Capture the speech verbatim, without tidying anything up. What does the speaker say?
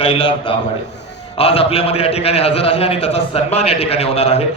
कैलास दाभाडे आज आपल्यामध्ये या ठिकाणी हजर आहे आणि त्याचा सन्मान या ठिकाणी होणार आहे.